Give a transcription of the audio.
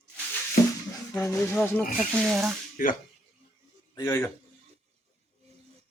నీసు వాసన వస్తుంది. ఇక ఇక ఇక.